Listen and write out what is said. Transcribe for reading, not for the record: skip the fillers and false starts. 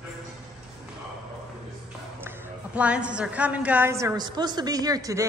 Appliances are coming, guys. They were supposed to be here today.